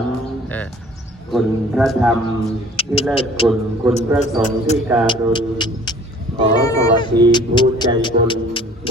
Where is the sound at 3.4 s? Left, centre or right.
Centre.